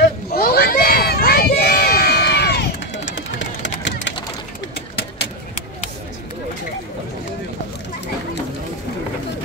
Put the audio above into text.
오근태 화이팅!